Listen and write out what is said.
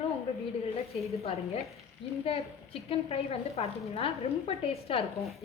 உங்கள் வீடுகளில் செய்து பாருங்கள். இந்த சிக்கன் ஃப்ரை வந்து பார்த்திங்கன்னா ரொம்ப டேஸ்ட்டாக இருக்கும்.